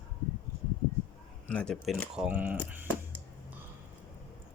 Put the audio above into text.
น่าจะเป็นของ